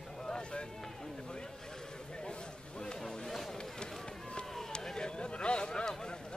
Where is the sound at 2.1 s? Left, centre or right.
Left.